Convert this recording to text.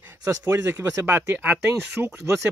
Essas folhas aqui você bater até em suco, você